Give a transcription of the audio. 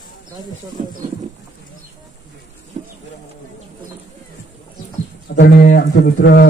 आदरणीय आमचे मित्र.